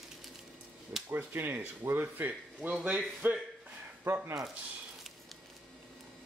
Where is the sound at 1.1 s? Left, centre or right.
Right.